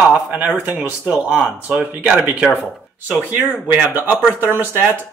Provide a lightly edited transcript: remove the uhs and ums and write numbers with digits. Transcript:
Off and everything was still on, so you got to be careful. So here we have the upper thermostat.